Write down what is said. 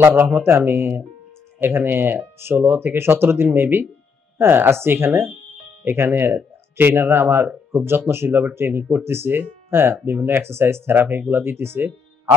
আল্লাহর রহমতে আমি এখানে 16 থেকে 17 দিন মেবি, হ্যাঁ, আসছি এখানে। এখানে ট্রেনাররা আমার খুব যত্নশীলভাবে ট্রেনিং করতেছে, হ্যাঁ, বিভিন্ন এক্সারসাইজ থেরাপি গুলা দিতেছে।